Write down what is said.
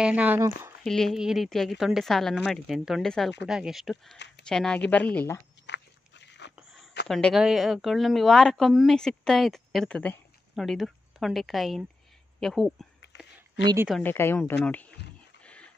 ನಾನು ಇಲ್ಲಿ ಈ ರೀತಿಯಾಗಿ ತೊಂಡೆ ಸಾಲನ್ನು ಮಾಡಿದ್ದೇನೆ. ತೊಂಡೆ ಸಾಲು ಕೂಡ ಹಾಗೆ ಎಷ್ಟು ಚೆನ್ನಾಗಿ ಬರಲಿಲ್ಲ. ತೊಂಡೆಕಾಯಿಗಳು ನಮಗೆ ವಾರಕ್ಕೊಮ್ಮೆ ಸಿಗ್ತಾ ಇರ್ತದೆ ನೋಡಿ. ಇದು ತೊಂಡೆಕಾಯಿಯ ಹೂ, ಮಿಡಿ ತೊಂಡೆಕಾಯಿ ಉಂಟು ನೋಡಿ.